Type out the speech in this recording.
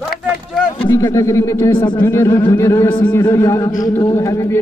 सभी कैटेगरी में, चाहे सब जूनियर हो, जूनियर हो या सीनियर हो या यूथ हो, हैवी।